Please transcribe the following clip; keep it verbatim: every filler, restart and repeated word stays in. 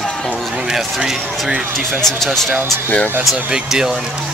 What was, what we have three three defensive touchdowns. Yeah. That's a big deal, and.